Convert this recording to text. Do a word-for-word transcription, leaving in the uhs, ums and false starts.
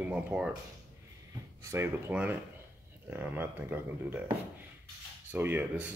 My part, save the planet, and I think I can do that. So yeah, this is.